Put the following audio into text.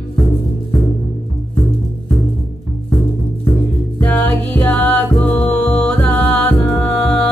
Dagia kolana.